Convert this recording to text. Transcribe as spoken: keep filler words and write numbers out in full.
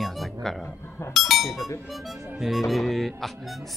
や、さっきから。へえ、あ。